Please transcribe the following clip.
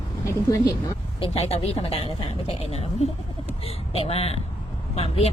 ให้เพื่อนๆเห็นเนาะเป็นใช้เตารีดธรรมดานะคะ ไม่ใช่ไอ้น้ำ แต่ว่าความเรียบ